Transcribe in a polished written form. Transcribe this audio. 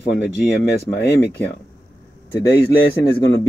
From the GMS Miami camp. Today's lesson is going to be